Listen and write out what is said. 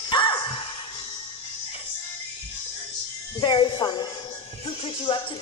Very funny. Who put you up to